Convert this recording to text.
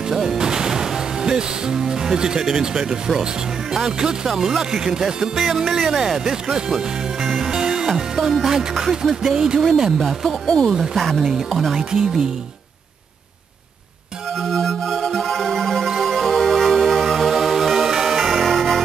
This is Detective Inspector Frost. And could some lucky contestant be a millionaire this Christmas? A fun-packed Christmas day to remember for all the family on ITV.